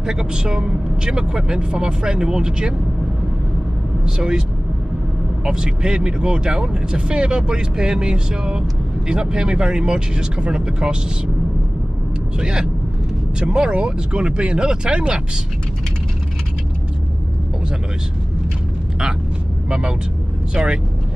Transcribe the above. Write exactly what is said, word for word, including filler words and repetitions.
Pick up some gym equipment for my friend who owns a gym. So he's obviously paid me to go down. It's a favour, but he's paying me, so he's not paying me very much. He's just covering up the costs. So yeah, tomorrow is going to be another time lapse. What was that noise? Ah, my mount. Sorry.